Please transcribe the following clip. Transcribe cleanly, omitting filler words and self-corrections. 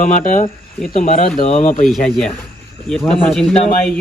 માટે એ તો મારા દવામાં પૈસા ગયા, એટલે હું ચિંતામાં આવી.